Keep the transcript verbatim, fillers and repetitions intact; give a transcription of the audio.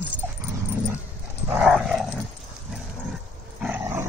(no speech)